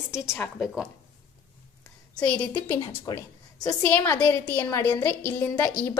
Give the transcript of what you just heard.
Stitch ಹಾಕಬೇಕು. So ಈ ರೀತಿ ಪಿನ್ ಹಚ್ಕೊಳ್ಳಿ. ಸೊ ಸೇಮ್ ಅದೇ ರೀತಿ ಏನು ಮಾಡಿ ಅಂದರೆ ಇಲ್ಲಿಂದ ಈ.